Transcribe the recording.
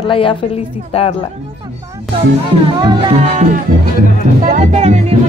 Y a felicitarla. Hola.